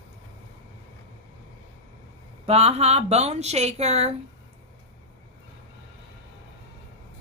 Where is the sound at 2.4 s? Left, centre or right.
Right.